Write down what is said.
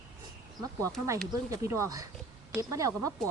มาปอกหน่อไม้ให้เบิ่งจ้ะพี่น้อง เก็บมาแล้วก็มาปอก